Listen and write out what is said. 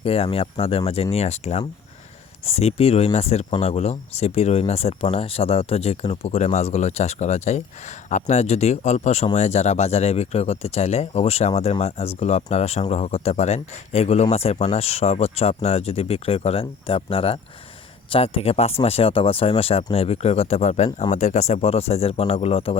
আমি আপনাদের মাঝে নিয়ে আসলাম সিপি রুই মাছের পোনাগুলো। সিপি রুই মাছের পোনা সাধারণত যে কোনো পুকুরে মাছগুলো চাষ করা যায়। আপনারা যদি অল্প সময়ে যারা বাজারে বিক্রয় করতে চাইলে অবশ্যই আমাদের মাছগুলো আপনারা সংগ্রহ করতে পারেন। এগুলো মাছের পোনা সর্বোচ্চ আপনারা যদি বিক্রয় করেন তা আপনারা 4 থেকে 5 মাসে অথবা 6 মাসে আপনারা বিক্রয় করতে পারবেন। আমাদের কাছে বড় সাইজের পোনাগুলো অথবা